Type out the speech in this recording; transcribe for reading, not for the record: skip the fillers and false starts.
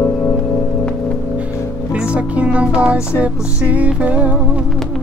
Pensa que não vai ser possível.